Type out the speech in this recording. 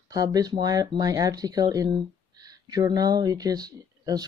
Publish my article in journal, which is a